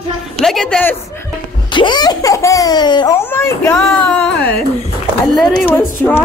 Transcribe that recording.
Look at this kid! Oh my god! I literally was trying.